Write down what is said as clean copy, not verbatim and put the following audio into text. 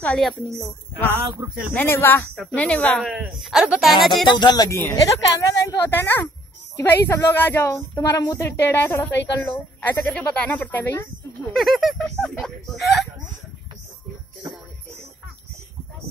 खाली अपनी लोग। नहीं नहीं वाह, नहीं नहीं वाह। अरे बताना चाहिए ना, उधर लगी है। ये तो कैमरामैन पे होता है ना कि भाई सब लोग आ जाओ, तुम्हारा मुंह टेढ़ा है थोड़ा सही कर लो, ऐसा करके बताना पड़ता है भाई।